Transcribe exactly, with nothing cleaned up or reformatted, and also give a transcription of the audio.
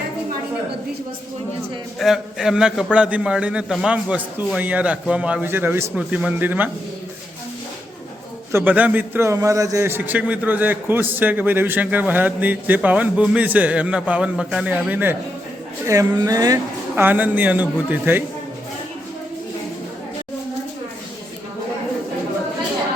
માંડીને બધી જ વસ્તુઓ અહીંયા છે. એ- એમના કપડાથી માંડીને તમામ વસ્તુ અહીંયા રાખવામાં આવી છે રવિ સ્મૃતિ મંદિરમાં. તો બધા મિત્રો, અમારા જે શિક્ષક મિત્રો છે, એ ખુશ છે કે ભાઈ, રવિશંકર મહારાજની જે પાવન ભૂમિ છે, એમના પાવન મકાને આવીને એમને આનંદની અનુભૂતિ થઈ.